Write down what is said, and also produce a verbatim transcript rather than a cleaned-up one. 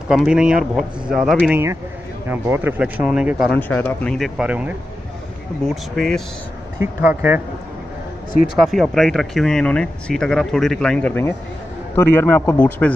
कम भी नहीं है और बहुत ज़्यादा भी नहीं है। यहाँ बहुत रिफ्लेक्शन होने के कारण शायद आप नहीं देख पा रहे होंगे। तो बूट स्पेस ठीक ठाक है। सीट्स काफ़ी अपराइट रखी हुई हैं इन्होंने। सीट अगर आप थोड़ी रिक्लाइन कर देंगे तो रियर में आपको बूट स्पेस।